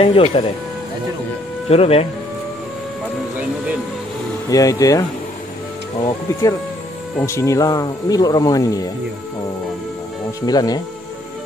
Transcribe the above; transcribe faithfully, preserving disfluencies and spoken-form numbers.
Yang jual tadi? Curup ya? Banu Zainuddin. Ya itu ya. Oh, aku pikir wong sinilah milok rombongan ini ya. Iya. Oh, wong sembilan ya.